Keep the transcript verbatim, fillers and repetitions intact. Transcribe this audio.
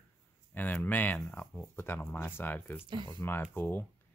And then, man, I'll put that on my side because that was my pull.